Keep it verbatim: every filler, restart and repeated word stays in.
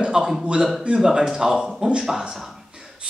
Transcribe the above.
Auch im Urlaub überall tauchen und Spaß haben.